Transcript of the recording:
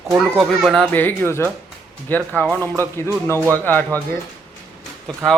Cold coffee બનાવવા બેસી ગયો છે. ઘેર ખાવાનું હમણાં કીધું 9 વાગે, 8 વાગે તો ખાવા.